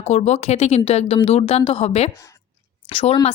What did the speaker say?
করব, খেতে কিন্তু একদম দুর্দান্ত হবে। শোল মাছ।